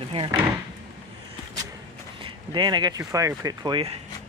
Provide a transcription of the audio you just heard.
In here. Dan, I got your fire pit for you.